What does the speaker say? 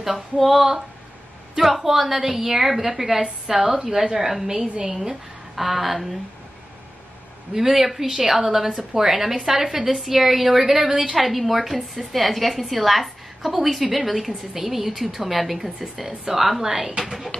Through a whole another year. Big up your guys self. You guys are amazing. We really appreciate all the love and support, and I'm excited for this year. You know, we're gonna really try to be more consistent. As you guys can see, the last couple weeks we've been really consistent. Even YouTube told me I've been consistent, so I'm like,